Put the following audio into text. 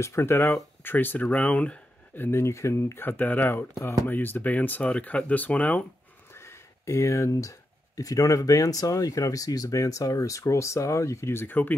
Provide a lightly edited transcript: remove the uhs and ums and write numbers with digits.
Just print that out, trace it around, and then you can cut that out. I used the bandsaw to cut this one out. And if you don't have a bandsaw, you can obviously use a bandsaw or a scroll saw. You could use a coping.